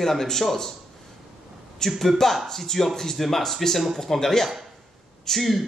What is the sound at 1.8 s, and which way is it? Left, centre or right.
A man's voice, centre.